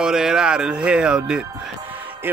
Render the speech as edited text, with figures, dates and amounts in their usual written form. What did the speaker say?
That I done held it.